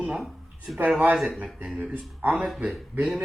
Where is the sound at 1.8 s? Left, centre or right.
Right.